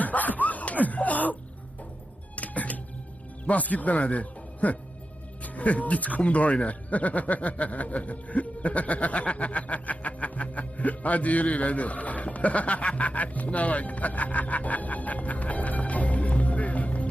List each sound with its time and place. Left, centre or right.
0.0 s a sound: left
2.3 s music: left
3.4 s speech: left